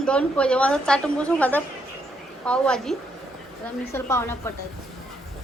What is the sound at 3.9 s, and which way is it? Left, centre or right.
Speech, centre.